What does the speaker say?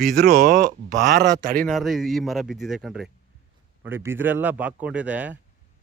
ಬಿದಿರು ಭಾರ ತಡಿನಾರ್ದೆ ಈ ಮರ ಬಿದ್ದಿದೆ ಕಣ್ರಿ. ನೋಡಿ, ಬಿದಿರೆಲ್ಲ ಬಾಕ್ಕೊಂಡಿದೆ.